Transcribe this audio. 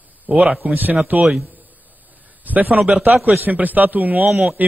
Ora, come senatori. Stefano Bertacco è sempre stato un uomo e